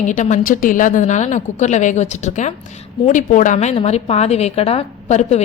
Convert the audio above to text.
என்கிட்ட மண்சட்டி இல்லாததுனால நான் குக்கரில் வேக வச்சுட்ருக்கேன். மூடி போடாமல் இந்த மாதிரி பாதி வேக்கடாக பருப்பு.